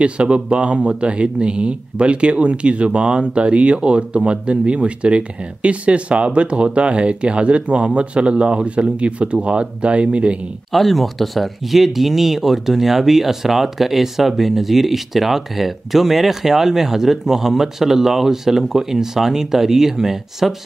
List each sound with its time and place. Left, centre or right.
0.0 s speech: right
10.7 s speech: centre